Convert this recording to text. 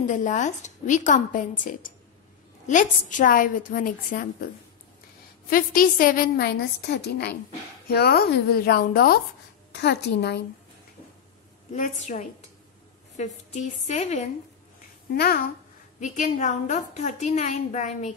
In the last, we compensate. Let's try with one example. 57 minus 39. Here we will round off 39. Let's write 57. Now we can round off 39 by making